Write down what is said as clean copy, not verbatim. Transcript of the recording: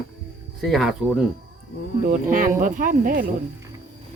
450 โดดห่านบ่ทันเด้อรุ่น